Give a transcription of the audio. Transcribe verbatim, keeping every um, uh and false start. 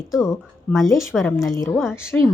ಮಲ್ಲೇಶ್ವರಂನಲ್ಲಿರುವ Shri.